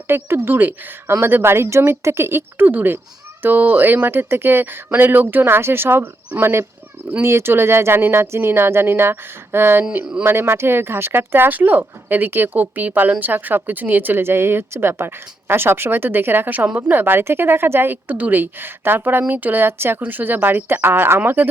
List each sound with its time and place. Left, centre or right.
0.1 s speech: right